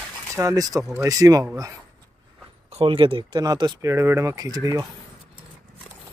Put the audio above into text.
46 तो होगा, इसी में होगा। खोल के देखते ना तो इस पेड़ वेड़ में खींच गई हो।